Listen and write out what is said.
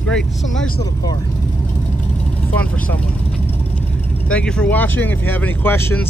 Great. It's a nice little car. Fun for someone. Thank you for watching. If you have any questions,